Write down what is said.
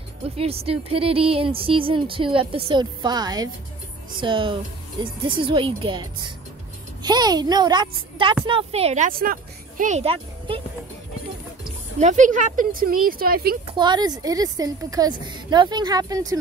With your stupidity in Season 2, Episode 5. So, this is what you get. Hey, no, that's not fair. That's not... Hey, that... Hey. Nothing happened to me, so I think Claude is innocent because nothing happened to